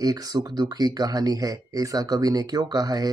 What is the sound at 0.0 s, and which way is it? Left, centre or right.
Speech, right.